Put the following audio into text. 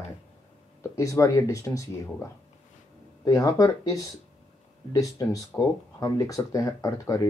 है, तो इस बार ये डिस्टेंस ये होगा। तो यहाँ पर इस डिस्टेंस को हम लिख सकते हैं अर्थ का।